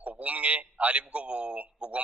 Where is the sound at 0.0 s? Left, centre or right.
Right.